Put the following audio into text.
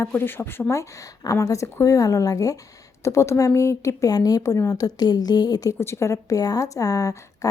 করি সবসময়, আমার কাছে খুবই ভালো লাগে। তো প্রথমে আমি একটি প্যানে পরিমাণমতো তেল দিয়ে এতে কুচি করা পেঁয়াজ আর